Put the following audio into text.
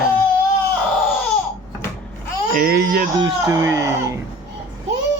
এই যে দুষ্টুমি।